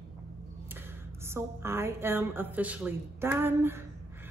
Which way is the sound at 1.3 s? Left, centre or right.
Centre.